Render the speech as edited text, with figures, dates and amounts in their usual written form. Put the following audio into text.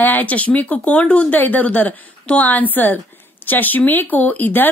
है, चश्मे को कौन ढूंढता है इधर उधर? तो आंसर, चश्मे को इधर।